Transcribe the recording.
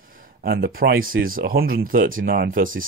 And the price is 139 versus